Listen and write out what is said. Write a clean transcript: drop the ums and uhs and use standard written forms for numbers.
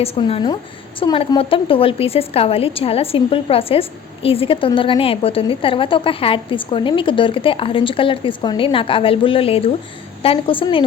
చేసుకున్నాను. సో మనకు మొత్తం 12 పీసెస్ కావాలి. చాలా సింపుల్ ప్రాసెస్, ఈజీగా తొందరగానే అయిపోతుంది. తర్వాత ఒక హ్యాట్ తీసుకోండి. మీకు దొరికితే ఆరెంజ్ కలర్ తీసుకోండి, నాకు అవైలబుల్లో లేదు, దానికోసం నేను.